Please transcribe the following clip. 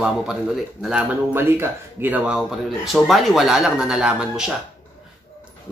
Mo pa rin ulit. Nalaman mong mali ka, ginawa mo pa rin ulit. So, bali, wala lang na nalaman mo siya.